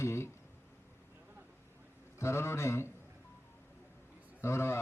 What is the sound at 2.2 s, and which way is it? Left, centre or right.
Speech, left.